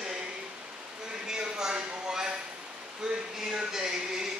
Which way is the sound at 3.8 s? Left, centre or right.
Centre.